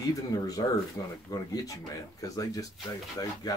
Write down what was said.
Even the reserve's gonna get you, man, because they got.